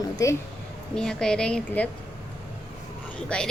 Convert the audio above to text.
बनवते. मी ह्या कैऱ्या घेतल्यात. कैऱ्या.